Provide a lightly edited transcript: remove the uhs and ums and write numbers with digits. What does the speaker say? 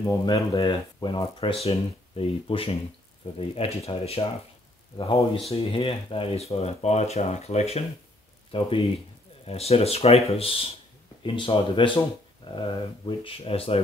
More metal there when I press in the bushing for the agitator shaft. The hole you see here, that is for biochar collection. There'll be a set of scrapers inside the vessel, which as they